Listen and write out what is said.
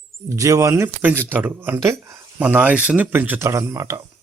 జీవాన్ని పెంచుతాడు, అంటే మన ఆయుష్ని పెంచుతాడు అన్నమాట.